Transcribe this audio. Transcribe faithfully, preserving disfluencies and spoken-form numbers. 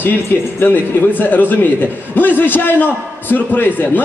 Тільки для них, і ви це розумієте. Ну і, звичайно, сюрпризи. Ну,